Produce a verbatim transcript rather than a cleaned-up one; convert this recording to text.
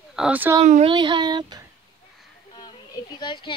Also, I'm really high up. Um, if you guys can't.